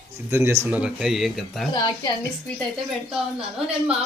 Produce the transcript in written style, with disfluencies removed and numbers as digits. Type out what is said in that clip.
సిద్ధం చేస్తున్నారు అక్క, ఏం కదా? రాఖీ అన్ని స్వీట్ అయితే పెడతా ఉన్నాను నేను.